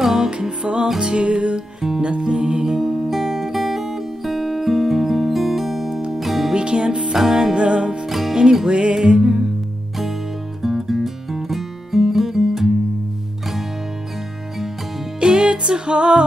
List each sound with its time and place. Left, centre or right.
0.0 s music: centre
1.8 s music: centre
2.0 s music: right; by 6.5 s centre
6.5 s music: right
7.2 s music: centre
7.5 s music: right
8.1 s music: centre
8.4 s music: centre
10.6 s music: centre
15.1 s music: right